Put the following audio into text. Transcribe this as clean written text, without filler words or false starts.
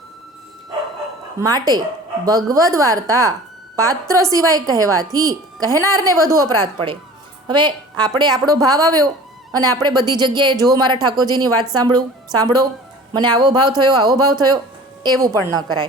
માટે ભગવદ વાર્તા પાત્ર સિવાય કહેવાથી કહેનારને વધુ અપરાધ પડે. હવે આપણે આપણો ભાવ આવ્યો અને આપણે બધી જગ્યાએ જો મારા ઠાકોરજીની વાત સાંભળો, મને આવો ભાવ થયો, આવો ભાવ થયો, એવું પણ ન કરાય.